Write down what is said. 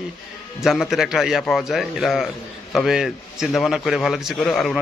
জান্নাতের একটা ইয়া পাওয়া যায় এরা। তবে চিন্তা ভাবনা করে ভালো কিছু করো। আর।